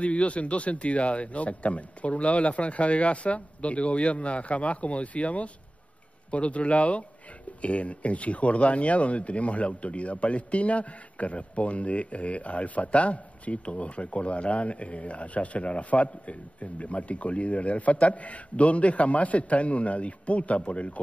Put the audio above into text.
Divididos en dos entidades, ¿no? Exactamente. Por un lado la Franja de Gaza, donde gobierna Hamás, como decíamos. Por otro lado, en Cisjordania, donde tenemos la autoridad palestina, que responde a Al-Fatah, ¿sí? Todos recordarán a Yasser Arafat, el emblemático líder de Al-Fatah, donde Hamás está en una disputa por el